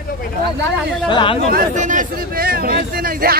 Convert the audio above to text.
आवाज देना है सिर्फ, आवाज देना।